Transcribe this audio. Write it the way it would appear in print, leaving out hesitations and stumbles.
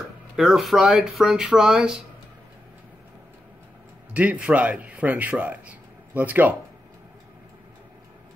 Air fried French fries, deep fried French fries. Let's go.